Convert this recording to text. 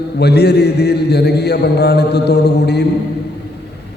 വലിയ രീതിയിൽ ജനകീയ പങ്കാളിത്തത്തോടു കൂടിയും.